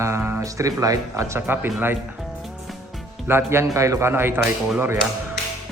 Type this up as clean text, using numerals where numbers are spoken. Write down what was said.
Strip light at saka pin light. Lahat yan kay Ilocano ay tricolor ya.